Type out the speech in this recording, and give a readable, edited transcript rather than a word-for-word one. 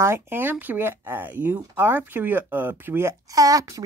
I am period A, U R period A period A.